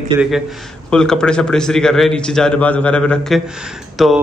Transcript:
ये देखें फुल कपड़े शपड़े इस्त्री कर रहे हैं नीचे जाए बाद वगैरह में रख के। तो।